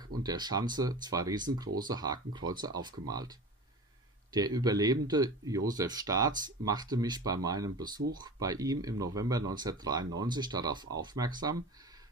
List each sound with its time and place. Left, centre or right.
0.2 s speech: centre